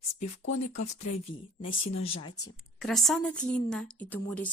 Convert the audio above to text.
Спів коника в траві, на сіножаті. Краса нетлінна, і тому.